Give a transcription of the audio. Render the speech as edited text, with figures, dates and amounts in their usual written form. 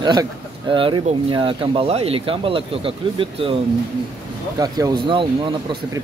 Так, рыба у меня камбала или камбала, кто как любит. Как я узнал, но она просто.